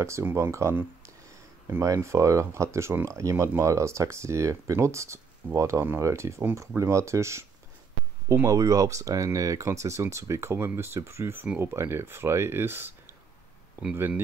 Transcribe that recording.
Taxi umbauen kann. In meinem Fall hatte schon jemand mal als Taxi benutzt, war dann relativ unproblematisch. Um aber überhaupt eine Konzession zu bekommen, müsst ihr prüfen, ob eine frei ist, und wenn